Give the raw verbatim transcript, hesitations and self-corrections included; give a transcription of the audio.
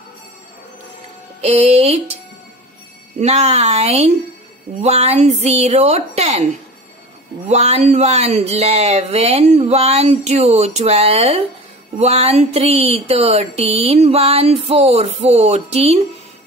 eight, nine, one, zero, ten. one, one, eleven, one, two, twelve, one, three, thirteen, one, four, fourteen.